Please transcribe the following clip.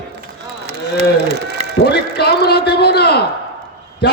পরীক্ষা আমরা দেব না।